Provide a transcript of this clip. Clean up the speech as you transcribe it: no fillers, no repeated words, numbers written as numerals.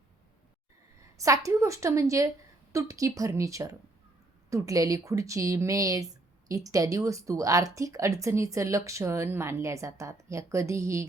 सातवी गोष्ट म्हणजे तुटकी फर्निचर. तुटलेली खुर्ची, मेज इत्यादी वस्तू आर्थिक अडचणीचं लक्षण मानल्या जातात. ह्या कधीही.